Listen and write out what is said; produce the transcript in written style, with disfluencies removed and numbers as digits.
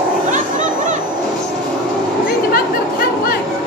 وراك وراك وراك. بنتي ما أقدر اتحرك.